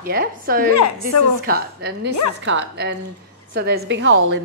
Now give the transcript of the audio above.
Yeah, so this is cut and this is cut, and so there's a big hole in.